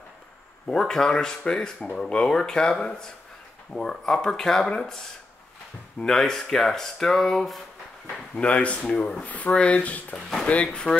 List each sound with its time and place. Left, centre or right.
0.7 s speech: centre
6.1 s speech: centre
8.1 s speech: centre